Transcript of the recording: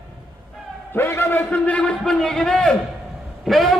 저희가 말씀드리고 싶은 얘기는 계엄.